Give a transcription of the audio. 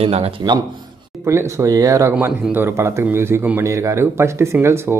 இருந்தாங்க வச்சுங்களா. So AR Rahman இந்த ஒரு படத்துக்கு மியூசிக்கும் பண்ணியிருக்காரு. First single. So.